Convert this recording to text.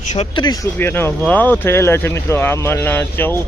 36 રૂપિયાના ભાવ થયેલા છે મિત્રો આ માલના.